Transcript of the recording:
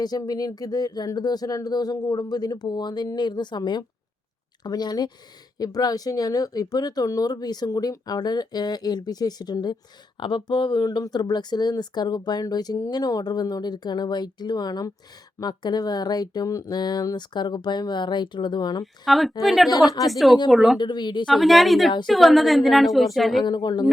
ശേഷം പിന്നെ എനിക്കിത് 2 ദിവസം 2 ദിവസം കൂടുമ്പോൾ ഇതിന് പോകാൻ തന്നെയായിരുന്നു സമയം. അപ്പോൾ ഞാൻ ഇപ്രാവശ്യം ഞാൻ ഇപ്പോൾ ഒരു 90 പീസും കൂടി അവിടെ ഏൽപ്പിച്ച് വെച്ചിട്ടുണ്ട്. അപ്പോൾ ഇപ്പോൾ വീണ്ടും ത്രിബിൾ എക്സിൽ നിസ്കാര കുപ്പായം ഉണ്ടോ ചോദിച്ച് ഇങ്ങനെ ഓർഡർ വന്നുകൊണ്ടിരിക്കുകയാണ്. വൈറ്റിൽ വേണം, മക്കനെ വേറെ ഐറ്റം, നിസ്കാര കുപ്പായം വേറെ ആയിട്ടുള്ളത് വേണം. അപ്പോൾ ഇപ്പം എന്റെ അടുത്ത് കുറച്ച് സ്റ്റോക്കുള്ളൂ. അപ്പോൾ ഞാൻ ഇത് ഇട്ട് വന്നത് എന്തിനാണ് ചോദിച്ചാൽ അങ്ങനെ കൊണ്ടുവന്ന്.